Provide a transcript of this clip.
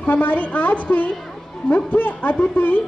हमारे आज के मुख्य अतिथि।